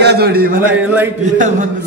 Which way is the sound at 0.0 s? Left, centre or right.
Right.